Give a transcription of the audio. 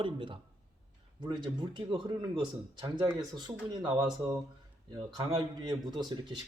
입니다. 물론 이제 물기가 흐르는 것은 장작에서 수분이 나와서 강화유리에 묻어서 이렇게.